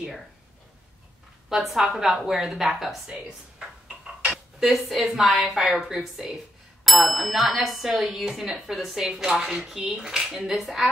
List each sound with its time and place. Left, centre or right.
1.5 s speech: centre
4.3 s speech: centre